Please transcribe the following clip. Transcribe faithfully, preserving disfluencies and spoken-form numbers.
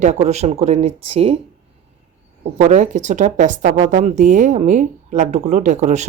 Decoration করে নিচ্ছি। উপরে কিছুটা পেস্তা বাদাম দিয়ে আমি লাড্ডুগুলো ডেকোরেশন।